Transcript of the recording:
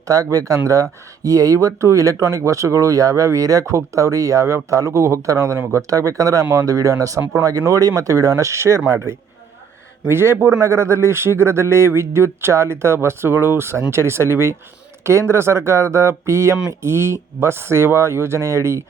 ಗೊತ್ತಾಗಬೇಕಂದ್ರೆ ಈ 50 ಎಲೆಕ್ಟ್ರಾನಿಕ್ ಬಸ್ಸುಗಳು ಯಾವ್ಯಾವ ಏರಿಯಾಕ್ಕೆ ಹೋಗ್ತಾವ್ರಿ, ಯಾವ್ಯಾವ ತಾಲೂಕಿಗೆ ಹೋಗ್ತಾರೆ ಅನ್ನೋದು ನಿಮ್ಗೆ ಗೊತ್ತಾಗಬೇಕಂದ್ರೆ ನಮ್ಮ ಒಂದು ವಿಡಿಯೋನ ಸಂಪೂರ್ಣವಾಗಿ ನೋಡಿ ಮತ್ತು ವಿಡಿಯೋನ ಶೇರ್ ಮಾಡಿರಿ. ವಿಜಯಪುರ ನಗರದಲ್ಲಿ ಶೀಘ್ರದಲ್ಲೇ ವಿದ್ಯುತ್ ಚಾಲಿತ ಬಸ್ಸುಗಳು ಸಂಚರಿಸಲಿವೆ. ಕೇಂದ್ರ ಸರ್ಕಾರದ PM E bus ಸೇವಾ ಯೋಜನೆಯಡಿ.